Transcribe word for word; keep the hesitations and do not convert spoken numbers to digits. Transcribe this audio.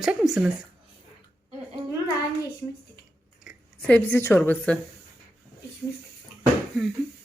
Yapacak mısınız? Bunu daha önce içmiştik. Sebze çorbası. İçmiştik.